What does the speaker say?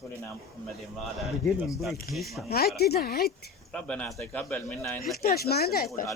Resulina Muhammedin ve ala alihi ve Gidelim buraya sahbihi. Hajde da, hajde. Rabbena tekabbel minna inneke Paš, manda. entes.